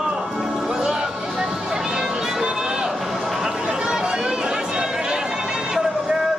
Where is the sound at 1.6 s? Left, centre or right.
Centre.